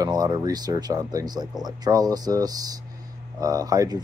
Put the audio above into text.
Done a lot of research on things like electrolysis, hydrogen.